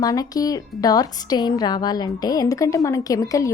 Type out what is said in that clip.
మనకి dark strain రావాలంటే, ఎందుకంటే మనం కెమికల్